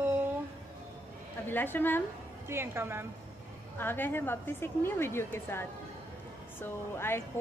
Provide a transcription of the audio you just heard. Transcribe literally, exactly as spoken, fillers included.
Abhilasha ma'am, Priyanka ma'am आ गए हैं वापस एक न्यू वीडियो के साथ। सो I.